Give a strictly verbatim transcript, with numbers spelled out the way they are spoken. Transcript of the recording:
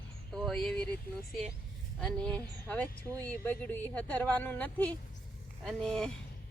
તો એવી રીતનું છે. અને હવે છું એ બગડ્યું એ હધરવાનું નથી. અને.